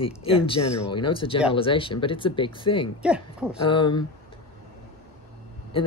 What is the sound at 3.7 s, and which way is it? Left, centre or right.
Speech, centre.